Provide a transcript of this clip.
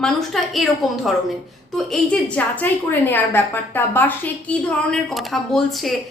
মানুষটা এরকম ধরনের। তো এই যে যাচাই করে নেয়ার ব্যাপারটা বা সে কি ধরনের কথা বলছে।